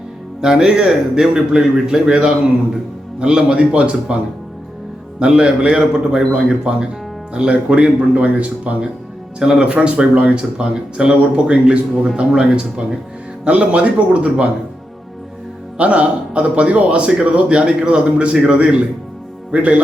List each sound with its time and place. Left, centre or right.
0.4 s a man's voice: centre
5.2 s speech: right
9.4 s speech: right
13.4 s speech: right
15.8 s speech: right